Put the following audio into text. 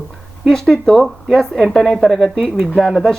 ಇಷ್ಟಿತ್ತು 8ನೇ ತರಗತಿ ವಿಜ್ಞಾನದ.